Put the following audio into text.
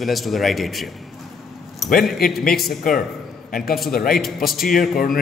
Well as to the right atrium. When it makes a curve and comes to the right posterior coronary